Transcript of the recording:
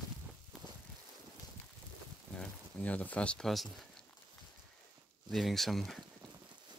You know, when you're the first person leaving some.